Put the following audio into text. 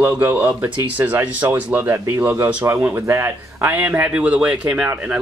Logo of Batista's. I just always love that B logo, so I went with that. I am happy with the way it came out, and I